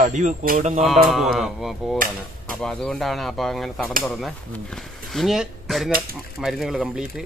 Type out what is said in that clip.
അടി കൂടുന്നോണ്ടാണ് പോവുകയാണ്. അപ്പോൾ അതുകൊണ്ടാണ് അപ്പോൾ അങ്ങനെ തടം തുറന്ന് ഇനി വരുന്ന മരുന്നുകൾ കംപ്ലീറ്റ്.